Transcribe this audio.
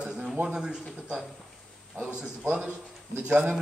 З ними можна вирішити питання. Але Василь Степанович не тягне.